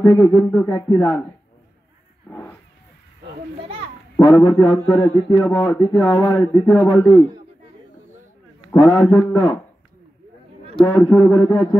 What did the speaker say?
থেকে কিন্তু একটি রান। পরবর্তী অন্তরে দ্বিতীয় ওভারের দ্বিতীয় বলটি করার জন্য দৌড় শুরু করে দিয়েছে।